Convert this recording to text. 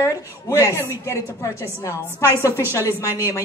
Where can we get it to purchase now? Spice Official is my name.